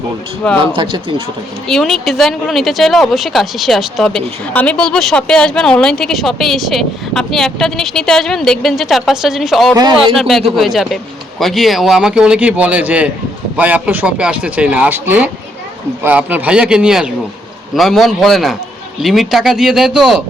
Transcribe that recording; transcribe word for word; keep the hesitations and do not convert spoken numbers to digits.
Gold, দাম থাকছে তিনশো টাকা। ইউনিক ডিজাইনগুলো নিতে চাইলে অবশ্যই কাশিসে আসতে হবে। আমি বলবো শপে আসবেন, অনলাইন থেকে শপে এসে আপনি একটা জিনিস নিতে আসবেন, দেখবেন যে চার পাঁচটা জিনিস অটো আপনার হ্যাঁ, এরকমই তো ব্যাগে হয়ে বলে। যাবে। কয় কি, ও আমাকে অনেকেই বলে যে ভাই আপনার শপে আসতে চাই না, আসলে আপনার ভাইয়াকে নিয়ে আসবো, নয় মন ভরে না, লিমিট টাকা দিয়ে দেয় তো।